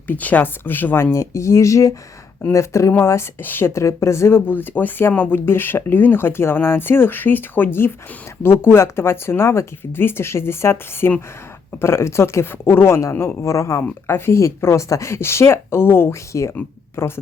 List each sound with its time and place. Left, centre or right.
0.1 s speech: left
1.1 s a man's voice: left
3.7 s a man's voice: left
16.3 s a man's voice: left
16.9 s speech: left